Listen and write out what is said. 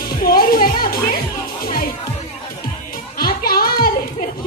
4 हुए ना आपके? 5 आपके।